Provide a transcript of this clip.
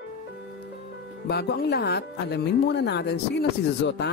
Bago ang lahat, alamin muna natin sino si Zozotan.